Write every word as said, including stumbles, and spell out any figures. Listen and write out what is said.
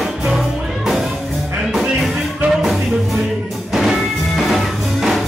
Going, and things just don't seem the same.